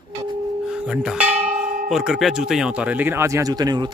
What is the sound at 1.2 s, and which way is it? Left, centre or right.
Church bell, right.